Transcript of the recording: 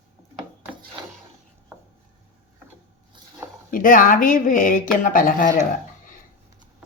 ഇത് ആവി വേവിക്കുന്ന പലഹാരമാണ്.